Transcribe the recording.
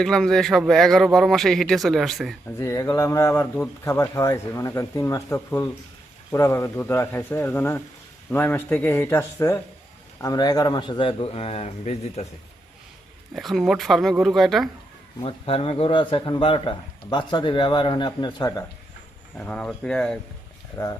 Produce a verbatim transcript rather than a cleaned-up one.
দেখলাম যে সব এগারো বারো মাসে হিটে চলে আসছে। জি, এগুলো আমরা আবার দুধ খাবার খাওয়াইছি, মনে করেন তিন মাস তো ফুল পুরাভাবে দুধ ওরা খাইছে, এর জন্য নয় মাস থেকে হিট আসছে, আমরা এগারো মাসে যায় বীজ দিতেছি। এখন মোট ফার্মে গরু কয়টা? মোট ফার্মে গরু আছে এখন বারোটা, বাচ্চা দেবে আবার ওখানে আপনার ছয়টা, এখন আবার প্রায় এরা।